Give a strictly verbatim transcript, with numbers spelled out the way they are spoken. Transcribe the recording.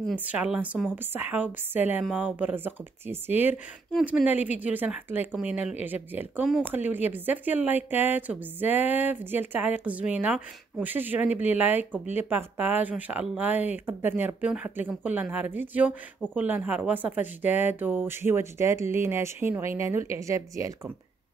ان شاء الله نصوموه بالصحة وبالسلامه وبالرزق وبالتيسير. ونتمنى les vidéos اللي تنحط لكم ينالوا الإعجاب ديالكم، وخليوا لي بزاف ديال اللايكات وبزاف ديال التعاليق الزوينة، وشجعوني ب les likes وب les partages، وان شاء الله يقدرني ربي ونحط لكم كل نهار فيديو وكل نهار وصفات جداد وشهيوات جداد اللي ناجحين وغينالوا الإعجاب ديالكم.